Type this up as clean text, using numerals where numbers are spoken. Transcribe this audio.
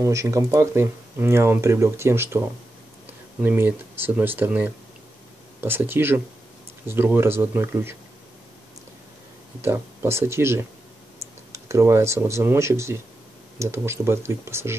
Он очень компактный. Меня он привлек тем, что он имеет с одной стороны пассатижи, с другой разводной ключ. Итак, пассатижи. Открывается вот замочек здесь, для того, чтобы открыть